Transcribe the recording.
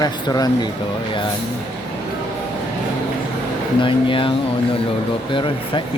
Restaurant dito, ayan. Nanyang Honolulu. Pero sa